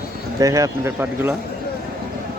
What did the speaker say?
দেখে আপনাদের পাটগুলো।